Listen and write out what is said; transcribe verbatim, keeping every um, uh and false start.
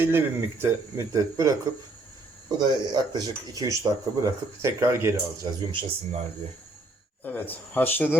Belli bir müddet, müddet bırakıp, bu da yaklaşık iki üç dakika bırakıp tekrar geri alacağız yumuşasınlar diye. Evet, haşladığım